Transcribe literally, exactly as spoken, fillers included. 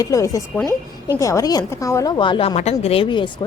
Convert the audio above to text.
ప్లేట్లో వేసేసుకొని ఇంకా ఎవరికి ఎంత కావాలో వాళ్ళు ఆ మటన్ గ్రేవీ వేసుకొని.